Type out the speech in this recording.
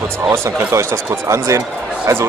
Kurz raus, dann könnt ihr euch das kurz ansehen. Also